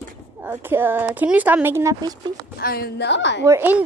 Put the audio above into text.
Okay, can you stop making that face, please? I'm not. We're in.